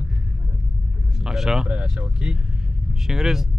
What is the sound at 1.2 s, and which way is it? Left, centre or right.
Speech, centre.